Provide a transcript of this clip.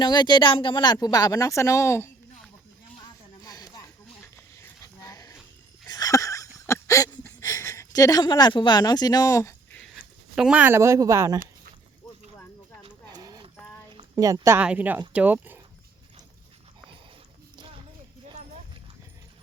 น้องเอ้ยเจดำกับมาลาดผู้บ่าวบ้านน้องสโน เจดำมาลาดผู้บ่าวน้องซิโน ลงมาแล้วบ่เฮ้ยผู้บ่าวนะ โอ้ยผู้หวานบ่กล้ามาใกล้มันยันตาย อย่าตายพี่น้องจบ